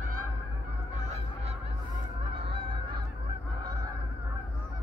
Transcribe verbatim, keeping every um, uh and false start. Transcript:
(no speech)